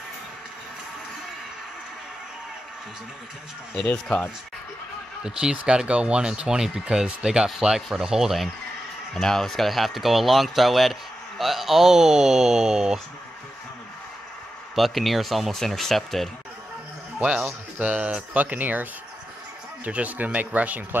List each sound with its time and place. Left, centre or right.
5.2 s speech: centre
9.1 s speech: centre
14.8 s speech: centre
17.7 s speech: right